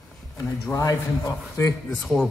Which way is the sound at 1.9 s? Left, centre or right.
Centre.